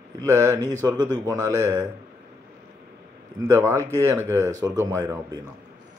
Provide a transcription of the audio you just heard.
இல்லை, நீ சொர்க்கத்துக்கு போனாலே இந்த வாழ்க்கையே எனக்கு சொர்க்கமாயிரும் அப்படின்னா.